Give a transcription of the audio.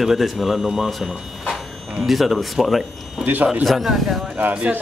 Whether it's melanoma or not. These are the spot, right? This one, this one. This.